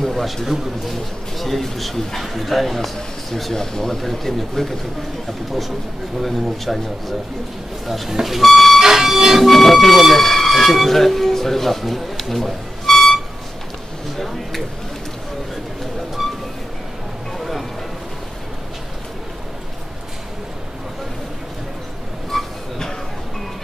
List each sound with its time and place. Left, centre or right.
0.1 s a man's voice: centre
1.4 s a man's voice: centre
3.5 s speech: centre
4.0 s speech: centre
6.2 s a man's voice: centre
8.1 s a sound: centre
8.4 s a man's voice: centre
8.7 s a sound: centre
9.5 s a man's voice: centre
16.2 s vehicle: centre
17.4 s music: centre
22.3 s a sound: centre